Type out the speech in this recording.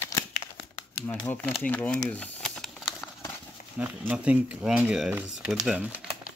And I hope nothing wrong is with them.